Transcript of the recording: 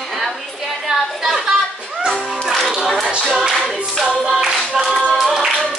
And we stand up, step up. Action, it's so much fun.